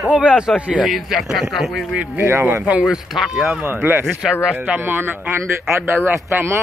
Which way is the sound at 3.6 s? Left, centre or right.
Right.